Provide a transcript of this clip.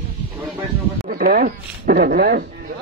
13.